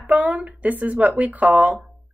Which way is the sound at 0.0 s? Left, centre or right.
Right.